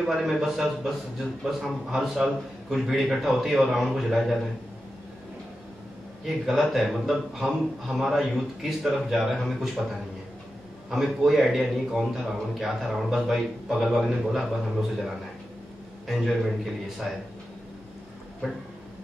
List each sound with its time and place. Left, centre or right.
0.0 s a man's voice: centre
6.2 s a man's voice: centre
10.9 s a man's voice: centre
16.1 s a man's voice: centre